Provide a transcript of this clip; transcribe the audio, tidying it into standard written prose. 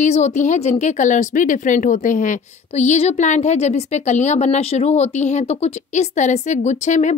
होती हैं जिनके कलर्स भी डिफरेंट होते हैं। तो ये जो प्लांट है जब इस पे कलियां बनना शुरू होती हैं तो कुछ इस तरह से गुच्छे में।